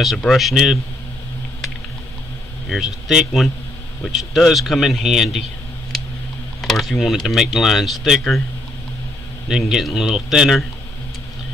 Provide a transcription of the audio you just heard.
It's a brush nib. Here's a thick one, which does come in handy. Or if you wanted to make the lines thicker, then getting a little thinner.